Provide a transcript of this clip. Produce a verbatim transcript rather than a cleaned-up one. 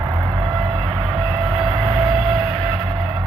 (no speech)